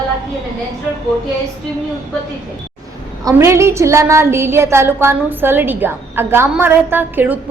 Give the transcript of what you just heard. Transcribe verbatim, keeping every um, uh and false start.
લાગી અને નેચરલ કોઠી આઈસ્ક્રીમની ઉત્પત્તિ થઈ. અમરેલી જિલ્લાના લીલિયા તાલુકાનું સલડી ગામ. આ ગામમાં રહેતા ખેડૂત.